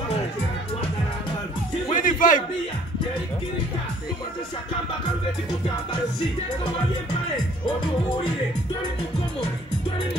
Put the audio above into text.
Queen Vibe.